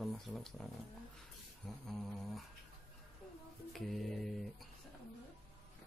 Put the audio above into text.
Oke.